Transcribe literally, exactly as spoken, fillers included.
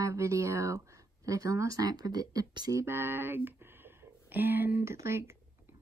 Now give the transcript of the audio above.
My video that I filmed last night for the Ipsy bag, and like.